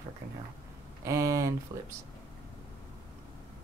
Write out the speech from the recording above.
Africa now. And flips.